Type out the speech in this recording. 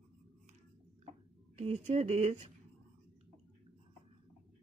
Teacher is.